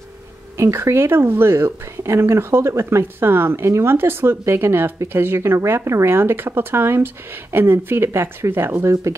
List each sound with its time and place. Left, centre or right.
0.6 s speech: right